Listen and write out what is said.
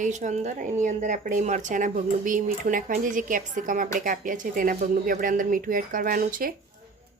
અંદર એની અંદર આપણે મરચાંના ભગનું બી મીઠું નાખવાનું છે. જે કેપ્સિકમ આપણે કાપ્યા છે તેના ભગનું બી આપણે અંદર મીઠું એડ કરવાનું છે.